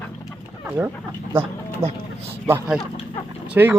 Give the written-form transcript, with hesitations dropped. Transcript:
దా దా బా హాయ్ చేయి.